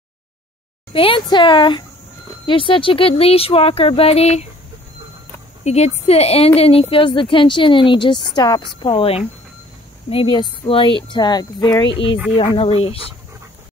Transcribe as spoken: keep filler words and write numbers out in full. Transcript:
Banter, you're such a good leash walker, buddy. He gets to the end and he feels the tension and he just stops pulling. Maybe a slight tug, very easy on the leash.